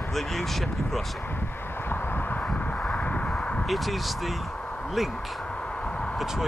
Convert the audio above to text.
The new Sheppey Crossing. It is the link between